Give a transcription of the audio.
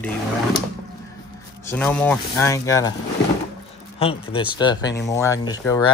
D1. So no more, I ain't gotta hunt for this stuff anymore. I can just go right